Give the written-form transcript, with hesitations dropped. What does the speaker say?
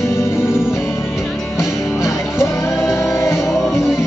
I cry over